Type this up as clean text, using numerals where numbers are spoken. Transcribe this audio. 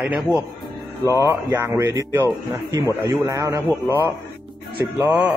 นะพวกล้อยางเรเดียลนะที่หมดอายุแล้วนะพวกล้อ10ล้อ